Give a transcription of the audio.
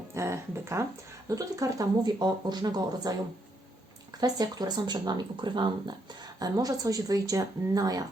Byka. No tutaj karta mówi o różnego rodzaju kwestiach, które są przed Wami ukrywane. Może coś wyjdzie na jaw.